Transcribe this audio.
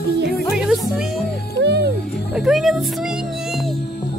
We're going on the swing! We're going on the swing!